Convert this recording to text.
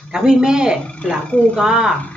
ဒါပေမဲ့ဟလာကိုက